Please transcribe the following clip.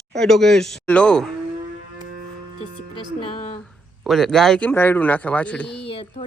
એ ડોગેશ, લો. જય શ્રી કૃષ્ણ. ઓલે ગાય કેમ રાયડું નાખે વાછડી? ઈ.